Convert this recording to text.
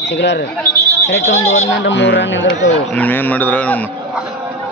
ಸಿಗ್ಲಾರ correct ಒಂದು ಓವರ್ನಂದ್ರ 3 run ನಿಂದಿರ್ತಾವ. ಏನು ಮಾಡಿದ್ರ?